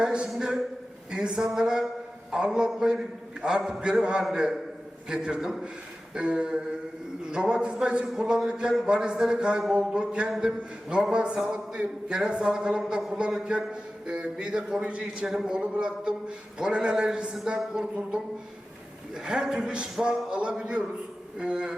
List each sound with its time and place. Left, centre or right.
0.0 s a man's voice: centre
19.1 s a man's voice: centre